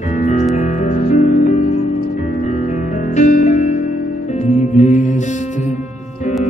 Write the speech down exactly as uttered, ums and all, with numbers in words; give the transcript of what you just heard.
Niby jestem.